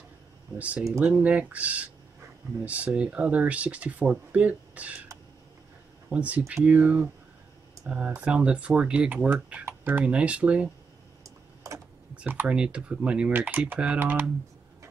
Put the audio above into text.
I'm going to say Linux. I'm going to say other 64-bit, one CPU. I found that 4 gig worked very nicely, except for I need to put my numeric keypad on.